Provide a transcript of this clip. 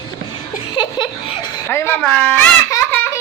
Hi, Mama!